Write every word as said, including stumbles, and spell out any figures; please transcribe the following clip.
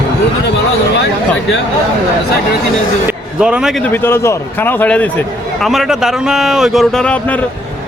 জ্বর না, কিন্তু ভিতরে জ্বর, খানাও ছাড়িয়ে দিছে। আমার একটা ধারণা ওই গরুটারা আপনার।